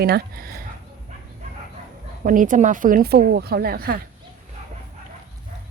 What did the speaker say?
นะ วันนี้จะมาฟื้นฟูเขาแล้วค่ะ